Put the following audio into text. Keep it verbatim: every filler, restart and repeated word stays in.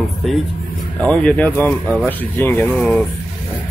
Стоит, а он вернет вам ваши деньги, ну.